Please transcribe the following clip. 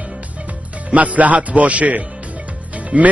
مصلحت باشه.